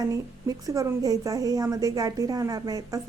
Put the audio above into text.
आणि मिक्स करून घ्यायचं आहे. ह्यामध्ये गाठी राहणार नाहीत. असं.